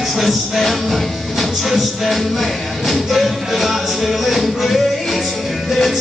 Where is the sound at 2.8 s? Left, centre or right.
Centre.